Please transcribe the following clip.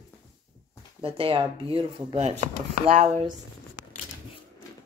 But they are a beautiful bunch of flowers.